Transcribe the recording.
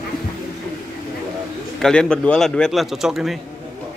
Kalian berdua lah duet lah, cocok ini.